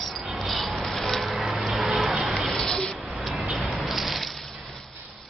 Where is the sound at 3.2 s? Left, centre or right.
Centre.